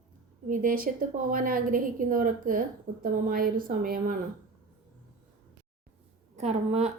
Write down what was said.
വിദേശത്ത് പോവാൻ ആഗ്രഹിക്കുന്നവർക്ക് ഉത്തമമായൊരു സമയമാണ്. കർമ്മ.